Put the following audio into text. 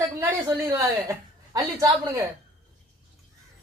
முன்னாடியே சொல்லிடுவாங்க, அள்ளி சாப்பிடுங்க.